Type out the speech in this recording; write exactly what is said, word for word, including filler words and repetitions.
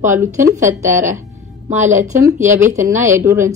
የሚባሉትን ፈጠረ። ማለትም የቤትና የዱር።